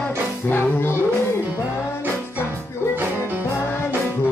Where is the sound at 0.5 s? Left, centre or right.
Left.